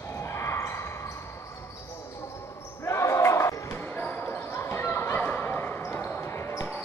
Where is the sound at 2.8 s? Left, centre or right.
Left.